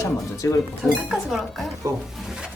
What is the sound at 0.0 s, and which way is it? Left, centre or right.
Speech, left.